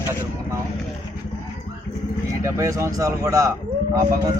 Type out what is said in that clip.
జరుపుకున్నాం. ఈ 70 సంవత్సరాలు కూడా ఆ భగవంతుడు.